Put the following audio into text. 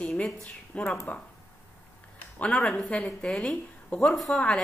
متر مربع. ونرى المثال التالي: غرفة على.